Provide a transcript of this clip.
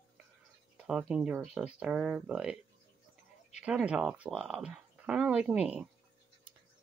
Talking to her sister, but she kind of talks loud. Kind of like me.